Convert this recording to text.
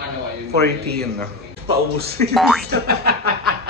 14. Paubos.